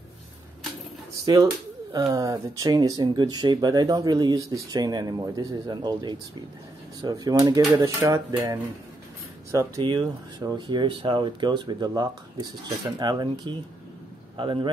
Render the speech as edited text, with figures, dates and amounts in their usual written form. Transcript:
Still, the chain is in good shape, but I don't really use this chain anymore. This is an old 8-speed. So if you want to give it a shot, then it's up to you. So here's how it goes with the lock. This is just an Allen key, Allen wrench.